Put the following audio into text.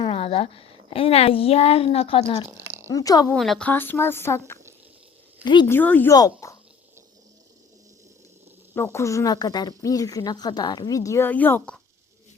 Da eğer yarına kadar 3 abone kasmazsak video yok. 9'una kadar, bir güne kadar video yok.